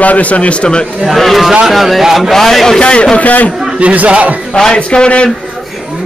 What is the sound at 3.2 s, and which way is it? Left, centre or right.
Speech, left.